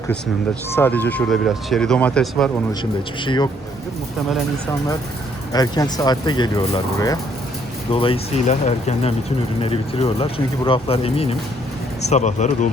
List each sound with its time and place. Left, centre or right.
0.8 s speech: centre
3.2 s speech: centre
5.5 s speech: centre